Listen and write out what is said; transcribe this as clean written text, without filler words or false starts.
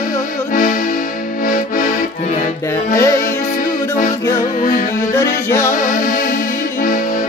Nebeeisiu daugiau į darželį.